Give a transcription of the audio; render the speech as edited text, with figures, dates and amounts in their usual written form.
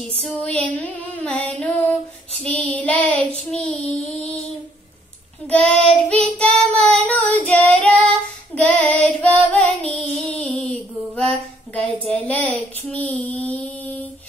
ಎಮ್ಮನು Srilakshmi. ಗರ್ವಿತ ಮನುಜರ ಗರ್ವವನೀಗುವ Gajalakshmi.